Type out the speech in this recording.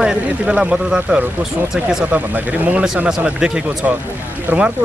यति बेला मतदाताहरूको सोच चाहिँ के छ त भन्दाखेरि मङ्गलेश सेनासँग देखेको छ, तर उहाँहरूको।